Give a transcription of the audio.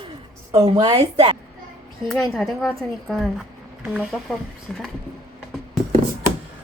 Oh my god. 비변이 다 된 것 같으니까 한번 섞어봅시다.